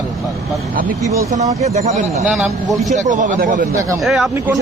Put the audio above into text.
আপনি কি বলছেন আমাকে দেখাবেন না? না, আমি বলছি কিসের প্রভাবে দেখাবেন না? এই আপনি কোন